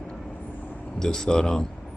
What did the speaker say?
De Saran.